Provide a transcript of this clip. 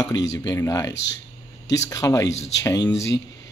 Is very nice. This color is changing.